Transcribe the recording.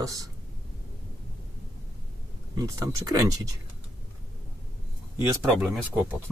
Nic tam przykręcić. I jest problem, jest kłopot.